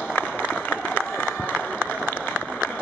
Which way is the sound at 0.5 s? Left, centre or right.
Left.